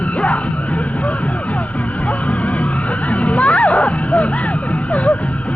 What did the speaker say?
মা!